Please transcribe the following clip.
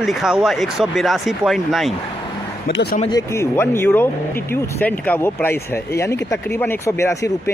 लिखा हुआ 182.9, मतलब समझिए कि 1 यूरो 52 सेंट का वो प्राइस है, यानी कि तकरीबन 182 रुपये।